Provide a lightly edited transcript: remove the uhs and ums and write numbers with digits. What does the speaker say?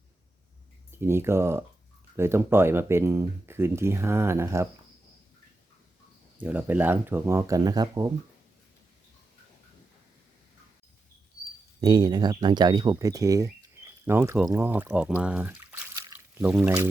ทีนี้ก็ เลยต้องปล่อยมาเป็นคืนที่ 5 นะครับ เดี๋ยวเราไปล้างถั่วงอกกันนะครับผม นี่นะครับ หลังจากที่ผมได้เท น้องถั่วงอกออกมา ลงใน